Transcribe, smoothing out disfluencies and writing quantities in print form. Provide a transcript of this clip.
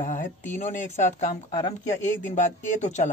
है। तीनों ने एक साथ काम आरंभ किया, एक दिन बाद ए तो चला।